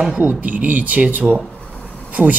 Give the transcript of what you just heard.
互砥砺切磋，互。